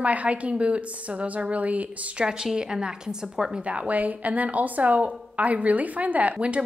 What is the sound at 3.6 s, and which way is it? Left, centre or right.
A woman's voice, right.